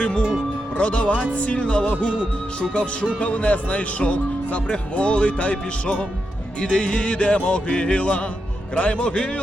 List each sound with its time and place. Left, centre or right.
0.0 s speech: left